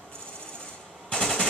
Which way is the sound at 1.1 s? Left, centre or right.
Centre.